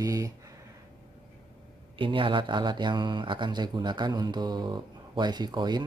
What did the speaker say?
Ini alat-alat yang akan saya gunakan untuk WiFi coin.